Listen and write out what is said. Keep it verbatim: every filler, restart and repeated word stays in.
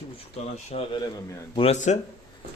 İki buçuktan aşağı veremem yani. Burası?